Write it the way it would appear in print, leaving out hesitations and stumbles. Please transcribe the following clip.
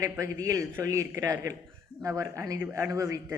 பகுதியில் சொல்லியிருக்கிறார்கள் அவர் அனுபவித்தது.